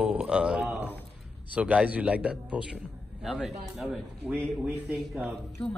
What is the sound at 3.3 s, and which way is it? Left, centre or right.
Speech, centre.